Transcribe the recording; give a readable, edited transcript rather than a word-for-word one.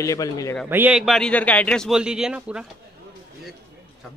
Available मिलेगा। भैया एक बार इधर का एड्रेस बोल दीजिए ना पूरा।